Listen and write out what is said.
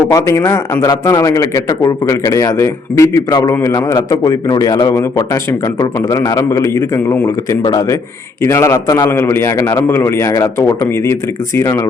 இப்போ பார்த்தீங்கன்னா அந்த ரத்த நாளங்களில் கெட்ட கொழுப்புகள் கிடையாது. பிபி ப்ராப்ளமும் இல்லாமல் ரத்த கொதிப்பினுடைய அளவை வந்து பொட்டாசியம் கண்ட்ரோல் பண்ணுறதால நரம்புகள் இறுக்கங்களும் உங்களுக்கு தென்படாது. இதனால் ரத்த நாளங்கள் வழியாக நரம்புகள் வழியாக ரத்த ஓட்டம் இதயத்திற்கு சீரான.